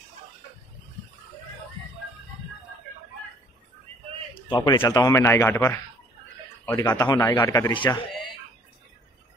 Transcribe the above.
तो आपको ले चलता हूँ मैं नाई घाट पर और दिखाता हूँ नाई घाट का दृश्य।